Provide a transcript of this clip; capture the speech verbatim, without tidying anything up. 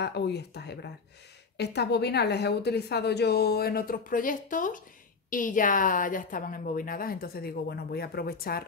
Uy, estas hebras. Estas bobinas las he utilizado yo en otros proyectos y ya, ya estaban embobinadas. Entonces digo, bueno, voy a aprovechar.